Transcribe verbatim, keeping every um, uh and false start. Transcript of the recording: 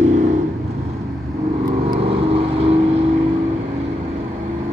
(no speech)